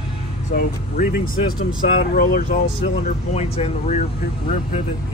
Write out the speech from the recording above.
So reeving system, side rollers, all cylinder points, and the rear pivot.